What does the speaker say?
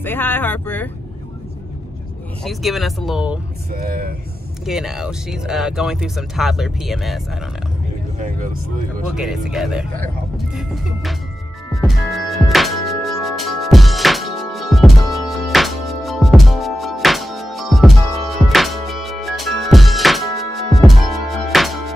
Say hi, Harper. She's giving us a little, Sad. you know, she's going through some toddler PMS. I don't know. Go ahead and go to sleep. What you We'll get it need to do. together.